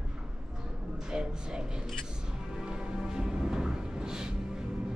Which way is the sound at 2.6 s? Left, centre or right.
Centre.